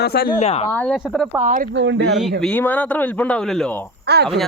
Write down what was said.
അല്ല, വാൽനക്ഷത്രം പാറി പോകണ്ട്. വിമാനം അത്ര വലിപ്പം ഉണ്ടാവില്ലല്ലോ. അപ്പൊ.